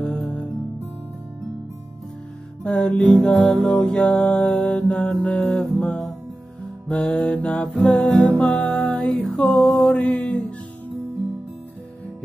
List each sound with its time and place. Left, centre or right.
0.0 s music: centre
2.6 s music: centre